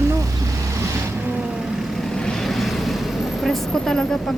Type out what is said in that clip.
Oh. Presko talaga pag